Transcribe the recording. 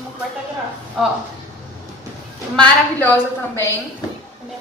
Uma coberta gráfica. Ó. Maravilhosa também.